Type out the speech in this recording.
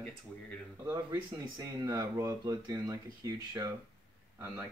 Gets weird. And Although I've recently seen Royal Blood doing like a huge show, and like.